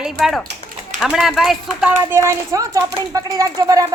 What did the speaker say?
તાલી પાડો. હમણાં ભાઈ સુકાવા દેવાની છે હો, ચોપડીને પકડી રાખજો બરાબર.